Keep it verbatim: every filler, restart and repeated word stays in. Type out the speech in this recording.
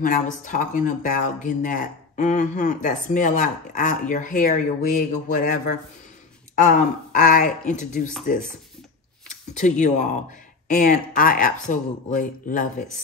When I was talking about getting that, mm-hmm, that smell out, out your hair, your wig or whatever, um, I introduced this to you all, and I absolutely love it.